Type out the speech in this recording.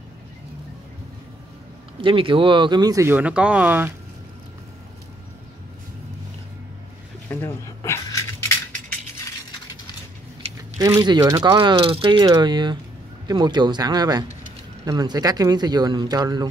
Giống như kiểu cái miếng xơ dừa nó có cái miếng xơ dừa nó có cái môi trường sẵn rồi các bạn, nên mình sẽ cắt cái miếng xơ dừa này mình cho lên luôn.